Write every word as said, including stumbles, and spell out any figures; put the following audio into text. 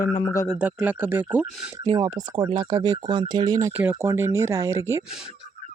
ನಮ್ಗೆ ಅದು ದಕ್ಲಕ್ಕ ಬೇಕು, ನೀವು ವಾಪಸ್ ಕೊಡ್ಲಾಕ ಬೇಕು ಅಂಥೇಳಿ ನಾ ಕೇಳ್ಕೊಂಡೀನಿ ರಾಯರಿಗೆ.